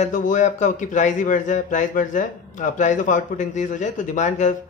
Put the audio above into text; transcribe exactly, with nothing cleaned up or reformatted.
तो वो है आपका कि प्राइस ही बढ़ जाए, प्राइस बढ़ जाए, price of output increase हो जाए तो डिमांड कर्व।